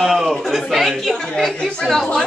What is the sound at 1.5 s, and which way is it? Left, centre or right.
Speech, left.